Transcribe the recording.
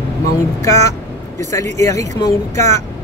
Mangouka. Je salue Eric Mangouka.